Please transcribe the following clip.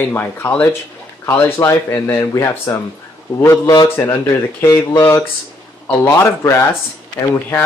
In my college life, and then we have some wood looks and under the cave looks, a lot of grass, and we have.